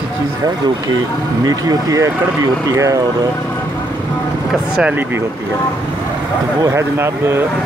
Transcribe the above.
चीज़ है जो कि मीठी होती है, कड़वी होती है और कसैली भी होती है, तो वो है जनाब।